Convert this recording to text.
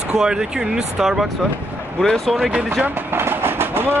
Square'deki ünlü Starbucks var. Buraya sonra geleceğim. Ama